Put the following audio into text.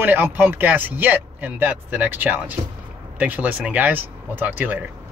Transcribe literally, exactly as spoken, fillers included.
It on pumped gas yet, and that's the next challenge. Thanks for listening, guys. We'll talk to you later.